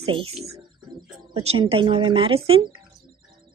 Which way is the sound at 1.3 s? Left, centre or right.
Right.